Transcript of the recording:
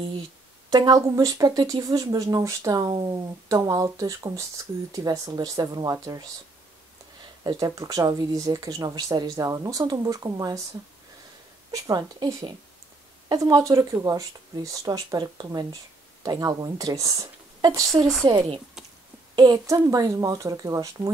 E tenho algumas expectativas, mas não estão tão altas como se tivesse a ler Sevenwaters. Até porque já ouvi dizer que as novas séries dela não são tão boas como essa. Mas pronto, enfim. É de uma autora que eu gosto, por isso estou à espera que pelo menos tenha algum interesse. A terceira série é também de uma autora que eu gosto muito.